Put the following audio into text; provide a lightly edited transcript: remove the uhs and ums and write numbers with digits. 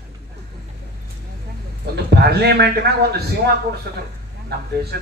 ಒಂದು ಪಾರ್ಲಿಮೆಂಟ್ ಮ್ಯಾಗ ಒಂದು ಸಿಂಹ ಕೂಡಿಸಿದ್ರು ನಮ್ಮ ದೇಶದ.